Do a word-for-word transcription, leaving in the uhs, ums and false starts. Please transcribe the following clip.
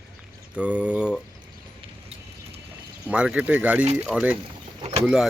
তো মার্কেটে গাড়ি অনেকগুলো।